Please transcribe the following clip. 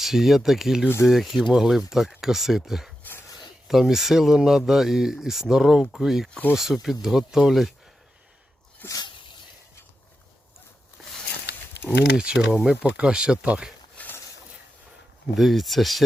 Чи є такі люди, які могли б так косити? Там і силу треба, і сноровку, і косу підготовлять. Ну нічого, ми поки що так. Дивіться, ще.